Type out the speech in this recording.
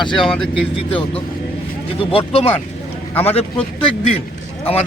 মাসে আমাদের কেস দিতে হতো, কিন্তু বর্তমান আমাদের প্রত্যেক দিন আমাদের।